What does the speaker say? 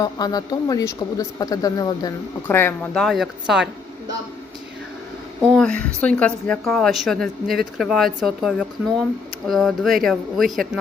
А на тому ліжку буде спати Данило один окремо, да, як цар. Да. Ой, Сонька злякала, що не відкривається ото вікно, двері, вихід на.